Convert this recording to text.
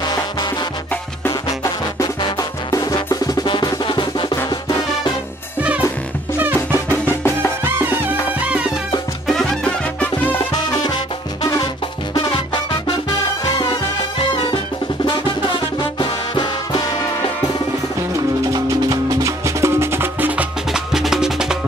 (no speech)